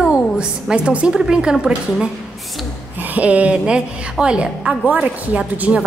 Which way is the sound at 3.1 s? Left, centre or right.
Centre.